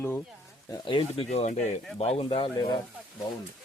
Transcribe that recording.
ఏంటి మీకు అంటే బాగుందా లేదా? బాగుంది.